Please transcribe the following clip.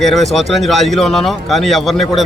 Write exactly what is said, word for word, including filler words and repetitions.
ఇరవై సంవత్సరాల నుంచి రాజకీయాల్లో ఉన్నాను, కానీ ఎవరిని కూడా.